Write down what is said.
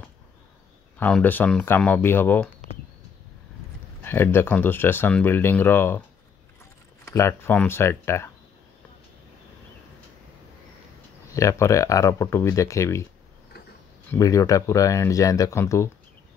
Foundation କାମ ବି ହେବ। ଏଠି ଦେଖନ୍ତୁ ଷ୍ଟେସନ ବିଲ୍ଡିଂର ପ୍ଲାଟଫର୍ମ ସାଇଡ଼ଟା। ୟା ପରେ ଆର ପଟୁ ବି ଦେଖେଇବି। ଭିଡ଼ିଓଟା ପୁରା ଏଣ୍ଡ ଯାଏଁ ଦେଖନ୍ତୁ।